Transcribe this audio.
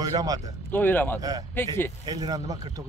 Doyuramadı. Doyuramadı. He, Peki. 50 randıman 49.